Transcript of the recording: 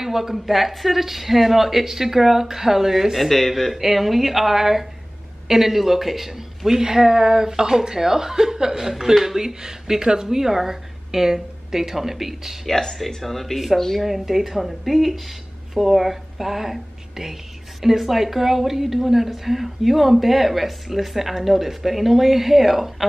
Welcome back to the channel. It's your girl Colors. And David. And we are in a new location. We have a hotel, clearly, because we are in Daytona Beach. Yes, Daytona Beach. So we are in Daytona Beach for 5 days. And it's like, girl, what are you doing out of town? You on bed rest. Listen, I know this, but ain't no way in hell.